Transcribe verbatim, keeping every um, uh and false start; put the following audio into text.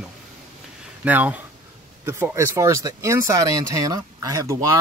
Now, the, as far as the inside antenna, I have the wire.